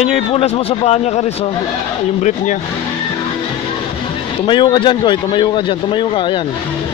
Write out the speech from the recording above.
Yan yung ipunas mo sa paa niya, Karis, oh. Yung brief niya. Tumayo ka dyan, Koy. Tumayo ka dyan. Tumayo ka. Ayan.